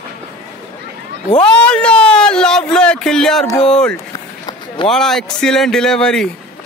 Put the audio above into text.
Lovely clear ball. What an excellent delivery.